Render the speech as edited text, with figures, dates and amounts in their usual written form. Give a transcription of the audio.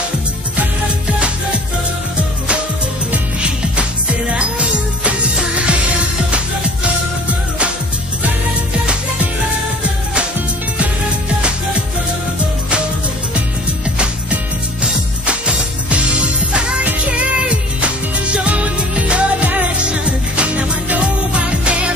Hey, said I love your smile. I came and showed me your direction. Now I know I never.